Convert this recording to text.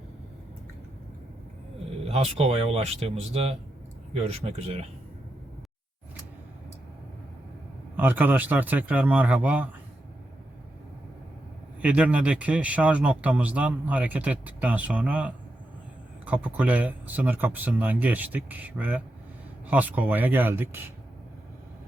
Haskova'ya ulaştığımızda görüşmek üzere. Arkadaşlar, tekrar merhaba. Edirne'deki şarj noktamızdan hareket ettikten sonra Kapıkule sınır kapısından geçtik ve Haskova'ya geldik.